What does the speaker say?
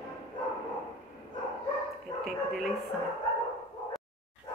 É tempo de eleição.